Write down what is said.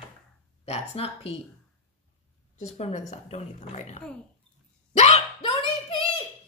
That's not Pete. Just put them to the side. Don't eat them right now. No! Don't eat Pete!